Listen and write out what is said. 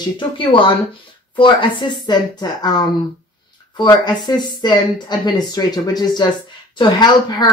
She took you on for assistant administrator, which is just to help her.